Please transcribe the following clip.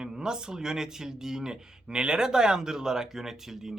Nasıl yönetildiğini, nelere dayandırılarak yönetildiğini.